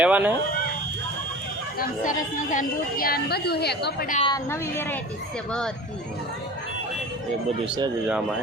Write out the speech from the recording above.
લેવાને. આમ સરસ મજાના બુટિયા ને બધું છે, કપડા, નવી વેરાયટી છે બધી. એ બધું છે જ આમાં.